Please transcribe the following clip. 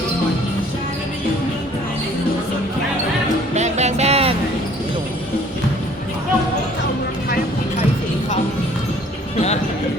แบงแบงแบง ไทยไทยสีคำ